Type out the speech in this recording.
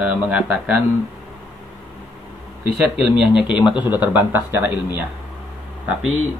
Mengatakan riset ilmiahnya Kiai Imad itu sudah terbantah secara ilmiah. Tapi